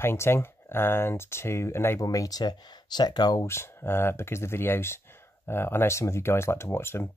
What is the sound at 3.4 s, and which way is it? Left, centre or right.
Speech, left.